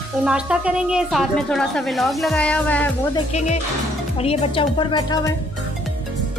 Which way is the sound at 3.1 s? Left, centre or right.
Left.